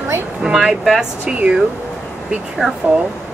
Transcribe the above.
My best to you. Be careful.